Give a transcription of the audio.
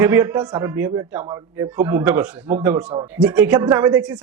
বিহেভিয়ারটা, স্যারের বিহেভিয়ারটা আমাকে খুব মুগ্ধ করছে আমাকে। যে এক্ষেত্রে আমি দেখছি।